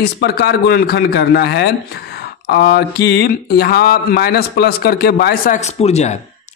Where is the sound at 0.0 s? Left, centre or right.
Left.